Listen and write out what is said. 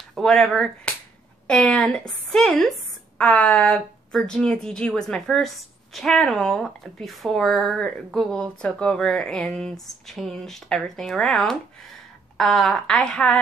Whatever. And since Virginia DG was my first channel before Google took over and changed everything around, I